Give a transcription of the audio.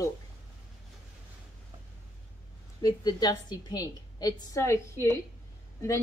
Look, with the dusty pink. It's so cute. And then